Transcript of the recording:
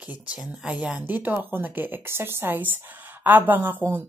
Kitchen. Ayan, dito ako nag-e-exercise habang akong